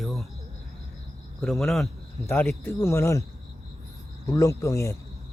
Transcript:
그러면은 날이 뜨거면은 물렁병에.